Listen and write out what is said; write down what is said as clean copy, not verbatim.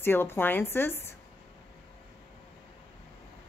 Steel appliances.